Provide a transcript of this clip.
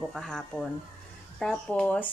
Kahapon. Tapos,